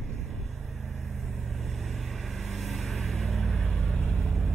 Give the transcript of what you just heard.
(no speech)